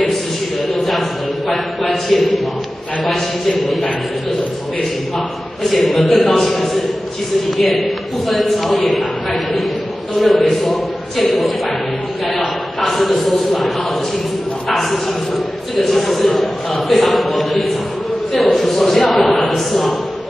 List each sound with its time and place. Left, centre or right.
0.7 s a sound: centre
5.1 s a man's voice: centre
14.7 s a man's voice: centre